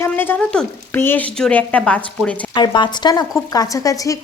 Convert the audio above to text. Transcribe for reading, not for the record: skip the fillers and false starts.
সামনে জানো তো বেশ জোরে একটা বাজ পড়েছে, আর বাজটা না খুব কাছাকাছি।